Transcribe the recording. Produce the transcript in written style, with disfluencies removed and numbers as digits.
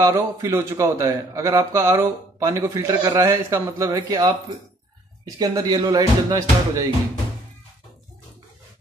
RO fill हो चुका होता है। अगर आपका RO पानी को फिल्टर कर रहा है, इसका मतलब है कि आप इसके अंदर येलो लाइट जलना स्टार्ट हो जाएगी।